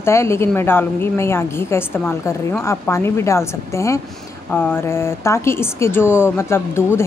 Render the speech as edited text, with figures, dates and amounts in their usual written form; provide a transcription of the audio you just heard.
है, लेकिन मैं डालूँगी, मैं यहाँ घी का इस्तेमाल कर रही हूँ। आप पानी भी डाल सकते हैं, और ताकि इसके जो मतलब दूध।